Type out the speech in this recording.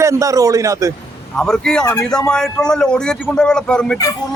എന്താ റോൾ ഇതിനകത്ത്? അവർക്ക് അമിതമായിട്ടുള്ള ലോഡ് കയറ്റിക്കൊണ്ടുപോയുള്ള പെർമിറ്റ്.